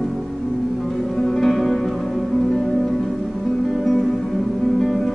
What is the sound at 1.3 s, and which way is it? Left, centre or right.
Music, centre.